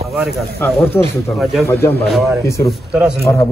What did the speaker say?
Abarikal. Ah, ortor sultan. Majam. Majam bana. Isuru. Tora. Marhaba.